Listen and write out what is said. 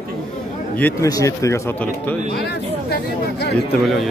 77 ga sotilibdi. 7 million.